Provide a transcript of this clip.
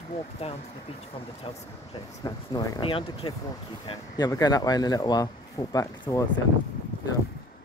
Walk down to the beach from the Telscombe Cliffs. No, it's annoying. The Undercliff walk you can. Yeah, we'll go that way in a little while. Walk back towards the yeah.